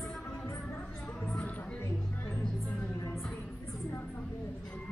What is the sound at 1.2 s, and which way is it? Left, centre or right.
Music, centre.